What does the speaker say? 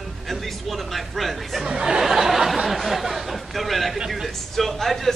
At least one of my friends. All right, I can do this. So I just